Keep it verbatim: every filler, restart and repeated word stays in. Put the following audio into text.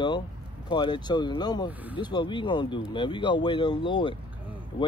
Know, part of that chosen number. This what we gonna do, man. We gonna wait on the Lord.